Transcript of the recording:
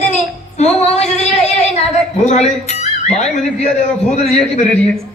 नहीं, मुंह मांगो जल्दी ये नाटक। वो साले, भाई मने पिया दे, थोड़ ये की भरे रही है।